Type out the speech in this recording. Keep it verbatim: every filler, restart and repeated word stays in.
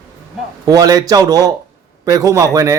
ဟိုကလည်းကြောက်တော့ပဲခုံးမှာခွဲနေ။